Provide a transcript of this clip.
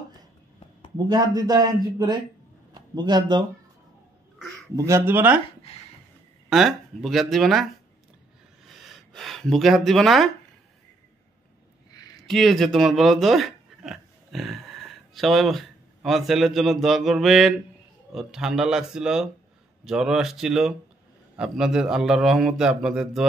বুকে হাত দিতে হয় হ্যান্ডশেক করে, বুকে হাত দাও, বুকে হাত দিব না? হ্যাঁ, বুকে হাত দিব না, বুকে হাত দিব না? কি হয়েছে তোমার বলো তো? সবাই আমার ছেলের জন্য দোয়া করবেন। ও ঠান্ডা লাগছিল, জ্বরও আসছিল। আপনাদের আল্লাহর রহমতে আপনাদের দোয়া।